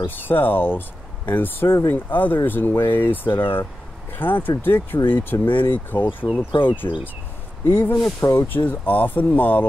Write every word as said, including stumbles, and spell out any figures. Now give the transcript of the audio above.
Ourselves and serving others in ways that are contradictory to many cultural approaches, even approaches often modeled.